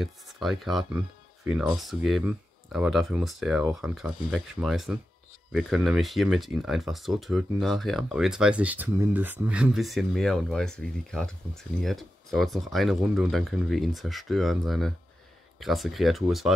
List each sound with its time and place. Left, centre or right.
0.0 s speech: centre